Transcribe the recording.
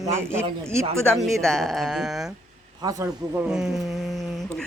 이쁘답니다. 화살 그걸.